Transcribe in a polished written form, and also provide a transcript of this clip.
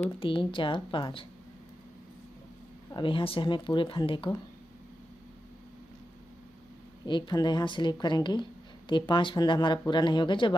3 4 5। अब यहाँ से हमें पूरे फंदे को एक फंदा यहाँ स्लिप करेंगे तो ये 5 फंदा हमारा पूरा नहीं होगा। जब।